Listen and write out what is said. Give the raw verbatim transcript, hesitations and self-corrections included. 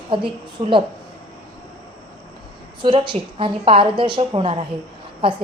अधिक सुलभ, सुरक्षित आणि पारदर्शक होणार आहे, असे.